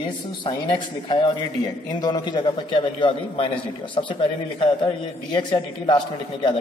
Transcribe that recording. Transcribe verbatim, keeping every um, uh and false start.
ये sine x लिखा है और ये डी एक्स, इन दोनों की जगह पर क्या वैल्यू आ गई, minus D T. और सबसे पहले नहीं लिखा जाता है, ये डी एक्स या D T last में लिखने की आदत।